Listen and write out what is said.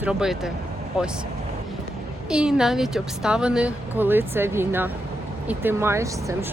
Робити. Ось. І навіть обставини, коли це війна, і ти маєш з цим.